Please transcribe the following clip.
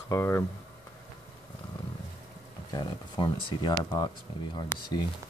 Carb. I've got a performance CDI box, maybe hard to see.